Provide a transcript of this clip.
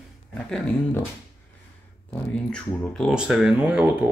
Mira qué lindo. Está bien chulo. Todo se ve nuevo, todo.